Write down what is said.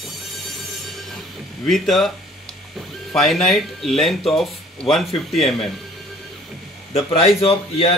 With a finite length of 150 mm. The price of ER.